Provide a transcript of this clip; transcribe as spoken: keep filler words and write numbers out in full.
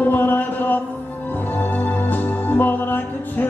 When I bit off more than I could chew.